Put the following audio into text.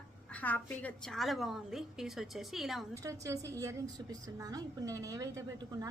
హ్యాపీగా చాలా బాగుంది పీస్ వచ్చేసి ఇలా ఉంది. నెక్స్ట్ వచ్చేసి ఇయర్ రింగ్స్ చూపిస్తున్నాను. ఇప్పుడు నేను ఏవైతే పెట్టుకున్నానో.